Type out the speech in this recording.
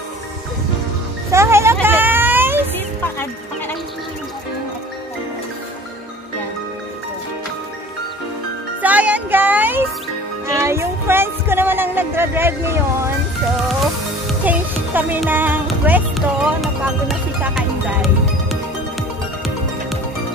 So, hello guys! So, ayan guys. Yung friends ko naman ang nagdra-drive ngayon. So, change kami ng pwesto. Napagod na si Kaka Inday.